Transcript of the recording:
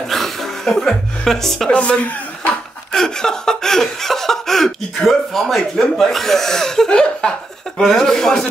Hvad så, man? I kørte fra mig, I glemte mig ikke. Hvordan?